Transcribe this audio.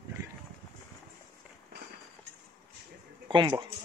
Комбо.